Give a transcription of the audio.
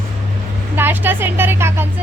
नाश्ता सेंटर आहे काकांचं.